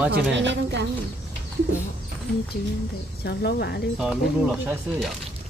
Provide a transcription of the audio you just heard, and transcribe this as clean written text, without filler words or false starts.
Trên này. Như chị cho lâu vả đi. Lúc lúc là sai sư vậy.